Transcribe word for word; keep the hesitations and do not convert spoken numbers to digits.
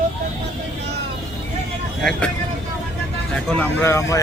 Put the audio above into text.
এখন আমরা আমরা।